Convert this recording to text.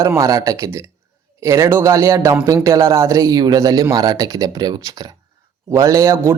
ಮಾರಾಟಕ್ಕಿದೆ. ಎರಡು ಗಾಲಿಯ dumping Taylor ಆದರೆ ಈ ವಿಡಿಯೋದಲ್ಲಿ ಮಾರಾಟಕ್ಕಿದೆ ಪ್ರಿಯ ವೀಕ್ಷಕರೇ. ಒಳ್ಳೆಯ ಗುಡ್.